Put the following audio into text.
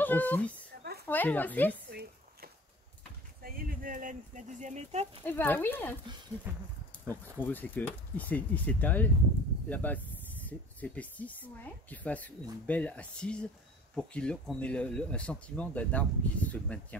Grossissent, Ouais, moi aussi. s'élargissent. Oui. Ça y est, la deuxième étape. Eh bah oui. Donc ce qu'on veut, c'est qu'il s'étale, la base s'épaississe, qu'il fasse une belle assise pour qu'on ait un sentiment d'un arbre qui se maintient.